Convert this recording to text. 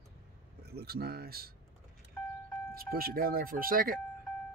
It looks nice. Let's push it down there for a second.